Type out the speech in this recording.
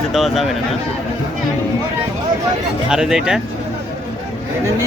দেওয়া যাবে না, না? আরে যে এটা?